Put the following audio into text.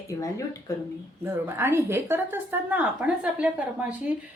Evaluate करू नये. बरोबर. आणि हे करत असताना आपणच आपल्या कर्माशी.